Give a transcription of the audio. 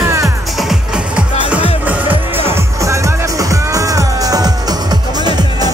Salma de mujer. Salma de mujer. ¿Cómo le será?